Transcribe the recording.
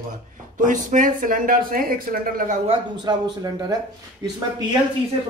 तो इसमें सिलेंडर्स हैं, एक सिलेंडर लगा हुआ है, दूसरा वो सिलेंडर है। इसमें पीएलसी से।